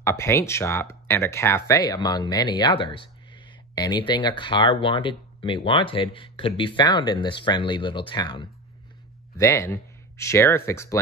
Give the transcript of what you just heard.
A paint shop, and a cafe, among many others. Anything a car wanted could be found in this friendly little town. Then, Sheriff explained.